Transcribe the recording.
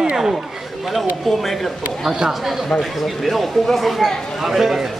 मतलब ओप्पो मैं करता हूँ। अच्छा। मेरा ओप्पो का फोन है।